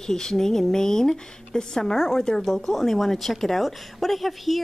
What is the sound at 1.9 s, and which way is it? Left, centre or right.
Speech, centre.